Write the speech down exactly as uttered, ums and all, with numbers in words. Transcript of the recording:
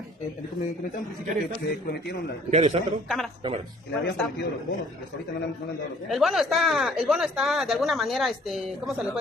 Eh, me comentaba en principio que, que prometieron la... ¿Qué área está, perdón? Cámaras. Cámaras. Que le habían prometido los bonos y hasta ahorita no le han, no le han dado los bonos. El bono está, el bono está de alguna manera, este, ¿cómo se le puede?